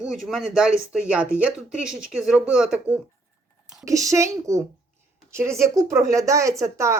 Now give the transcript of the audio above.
Будуть в мене далі стояти. Я тут трішечки зробила таку кишеньку, через яку проглядається та